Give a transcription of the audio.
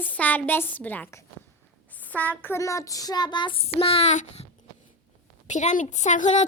Serbest bırak. Sakın o tuşa basma. Piramit, sakın o